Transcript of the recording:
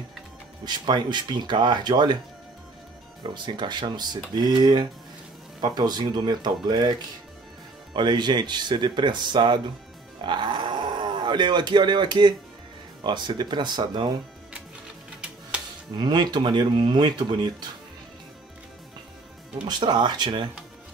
O spin card, olha. Pra você encaixar no CD. Papelzinho do Metal Black. Olha aí, gente, CD prensado. Ah, olha eu aqui, olha eu aqui. Ó, CD prensadão. Muito maneiro, muito bonito. Vou mostrar a arte, né?